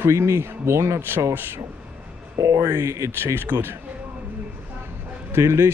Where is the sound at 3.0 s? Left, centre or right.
Right.